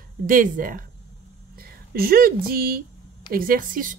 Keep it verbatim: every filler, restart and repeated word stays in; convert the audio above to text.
Désert. Je dis, exercice.